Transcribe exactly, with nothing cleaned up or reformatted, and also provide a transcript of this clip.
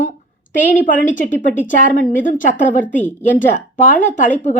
Theni Palanichettipatti chairman Mithun சக்கரவர்த்தி என்ற பல தலைப்புகள்.